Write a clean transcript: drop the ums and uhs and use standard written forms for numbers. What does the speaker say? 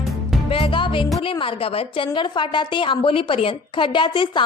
बेळगाव वेंगुर्ले मार्गावर चंदगड फाटा ते आंबोलीपर्यंत खड्ड्याचे.